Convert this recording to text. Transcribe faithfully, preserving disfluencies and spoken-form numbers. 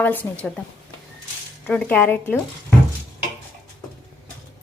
కావాల్సినవి చూద్దాం. రెండు క్యారెట్లు.